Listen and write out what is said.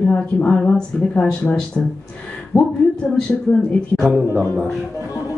Hakim Arvasi ile karşılaştı. Bu büyük tanışıklığın etkisi Kanın damlar.